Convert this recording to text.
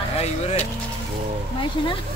ಇವರೇ. ಮಹೇಶಣ್ಣ.